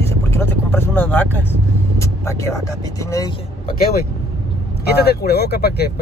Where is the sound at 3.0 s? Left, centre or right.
Centre.